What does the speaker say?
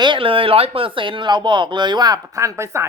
ะเลย100%เราบอกเลยว่าท่านไปใส่